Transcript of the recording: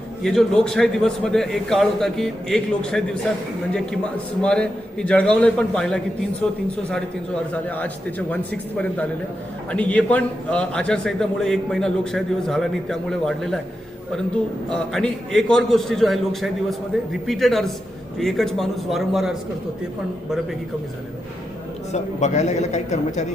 ये जो लोकशाही दिवसमध्ये एक काळ होता की एक लोकशाही दिवसात म्हणजे किमान सुमारे मी जळगावला पण पाहिला की 300, 300, 350 अर्ज आले. आज त्याचे 1/6पर्यंत आलेले आणि हे पण आचारसंहितामुळे एक महिना लोकशाही दिवस झाला नाही, त्यामुळे वाढलेला आहे. परंतु आणि एक और गोष्टी जो आहे, लोकशाही दिवसमध्ये रिपीटेड अर्ज, जे एकच माणूस वारंवार अर्ज करतो, ते पण बऱ्यापैकी कमी झालेलं आहे. सर, बघायला गेलं काही कर्मचारी.